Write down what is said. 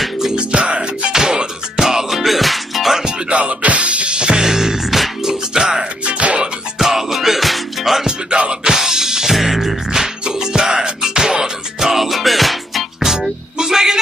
Nickels, dimes, quarters, dollar bills, $100 bills. Pennies, nickels, dimes, quarters, dollar bills, $100 bills. Pennies, nickels, dimes, quarters, dollar bills. Who's making